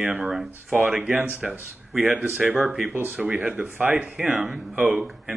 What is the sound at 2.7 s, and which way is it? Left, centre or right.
Speech, centre.